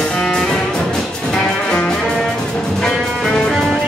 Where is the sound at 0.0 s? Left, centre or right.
Centre.